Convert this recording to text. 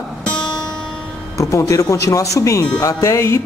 Para o ponteiro continuar subindo, até ir